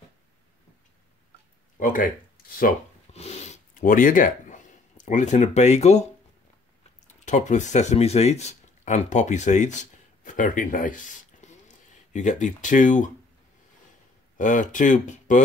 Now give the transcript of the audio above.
Okay, so what do you get? Well, it's in a bagel, topped with sesame seeds and poppy seeds. Very nice. You get the two